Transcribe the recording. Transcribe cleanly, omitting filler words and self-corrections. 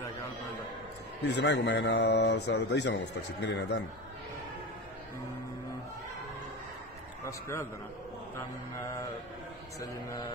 Midagi halba öelda. Millise mängumehena sa teda iseloomustaksid, milline ta on? Raske öelda, noh. Ta on selline.